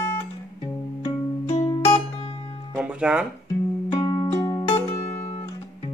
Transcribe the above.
One more time.